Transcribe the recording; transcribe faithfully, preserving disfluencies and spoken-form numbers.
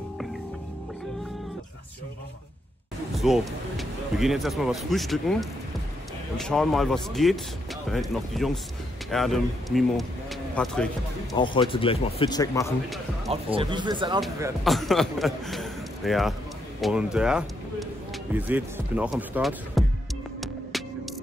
So, wir gehen jetzt erstmal was frühstücken und schauen mal, was geht. Da hinten noch die Jungs, Erdem, Mimo, Patrick. Auch heute gleich mal Fit-Check machen. Outfit-Check. Wie viel ist dein Outfit wert? Ja, und ja, wie ihr seht, ich bin auch am Start.